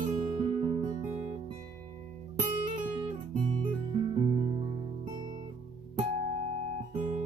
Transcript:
(no speech)